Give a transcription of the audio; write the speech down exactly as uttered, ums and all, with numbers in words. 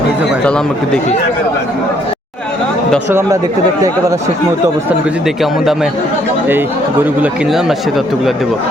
চলো আমরা একটু দেখি। দর্শক, আমরা দেখতে দেখতে একেবারে শেষ মুহূর্তে অবস্থান করছি। দেখি কেমন দামে এই গরুগুলো কিনলাম, আমরা সে তথ্যগুলো দেবো।